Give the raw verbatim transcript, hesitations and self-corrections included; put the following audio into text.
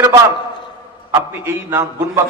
মেহেরবান। আপনি এই নাম গুণবাচক।